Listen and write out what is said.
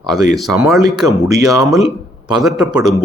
அதை சமாளிக்க முடியாமல் பதட்டப்படும்.